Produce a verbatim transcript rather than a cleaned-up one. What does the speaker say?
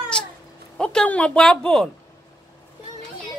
Oke nwa, gbaa bọọlụ.